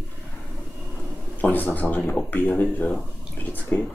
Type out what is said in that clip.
Oni se tam samozřejmě opíjeli, že jo, vždycky.